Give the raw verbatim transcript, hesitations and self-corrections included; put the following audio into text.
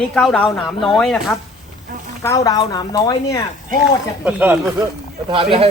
นี่เก้าดาวหนามน้อยนะครับ เก้าดาวหนามน้อยเนี่ยโคตรจะดี ประธานจะให้